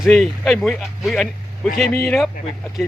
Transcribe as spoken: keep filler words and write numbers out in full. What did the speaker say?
ซีไอ้ยปุ๋ยปุ๋ยอันปุ๋ยเคมีนะครับปุ๋ยเค